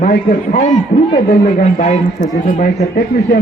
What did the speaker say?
মাইকের সাউন্ড দ্রুত বললে গান বাইর হচ্ছে, যেসব মাইকের টেকনিশিয়ান।